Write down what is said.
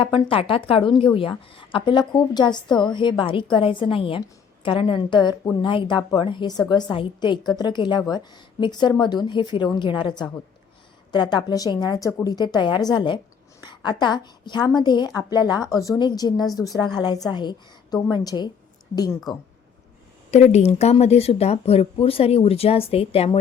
आपण ताटात काढून घेऊया. आपल्याला खूप जास्त हे बारीक करायचं नाही आहे, कारण नंतर पुन्हा एकदा आपण हे सगळं साहित्य एकत्र केल्यावर मिक्सरमधून हे फिरवून घेणारच आहोत. तर आता आपलं शेंगदाण्याचं कूट इथे तयार झालं आहे. आता ह्यामध्ये आपल्याला अजून एक जिन्नस दुसरा घालायचा आहे, तो म्हणजे डिंक. तर डिंकामध्ये सुद्धा भरपूर सारी ऊर्जा असते, त्यामुळे.